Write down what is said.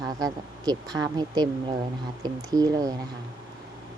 ก็เก็บภาพให้เต็มเลยนะคะ เต็มที่เลยนะคะ